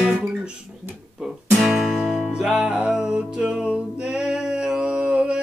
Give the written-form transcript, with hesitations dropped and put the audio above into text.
Zato.